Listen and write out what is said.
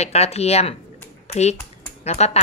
กระเทียม พริก แล้วก็ต